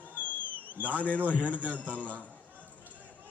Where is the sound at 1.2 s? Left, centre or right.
Right.